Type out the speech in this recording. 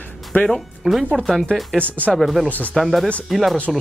Pero lo importante es saber de los estándares y la resolución.